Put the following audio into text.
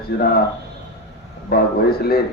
ಹೆಚ್ಚಿನ ಭಾಗವಹಿಸಲಿ.